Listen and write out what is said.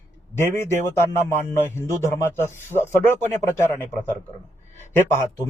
देवी देवतांना मानणं, हिंदू धर्माचा सढळपणे प्रचार आणि प्रसार करणं. हे पहा तुम्ही.